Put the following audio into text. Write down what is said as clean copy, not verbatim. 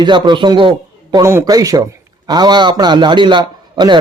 બીજા પ્રસંગો પણ હું કહીશ. આવા આપણા લાડીલા અને